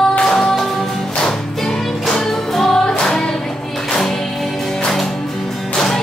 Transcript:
Thank you for everything.